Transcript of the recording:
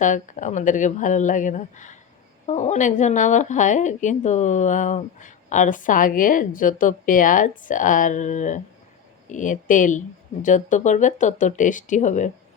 শাক আমাদেরকে ভালো লাগে না। অনেকজন আবার খায়, কিন্তু আর শাকে যত পেঁয়াজ আর তেল যত পড়বে তত টেস্টি হবে।